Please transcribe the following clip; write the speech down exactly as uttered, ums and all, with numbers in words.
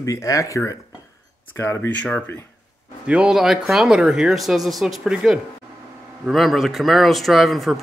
Be accurate, it's gotta be Sharpie. The old micrometer here says this looks pretty good. Remember, the Camaro's striving for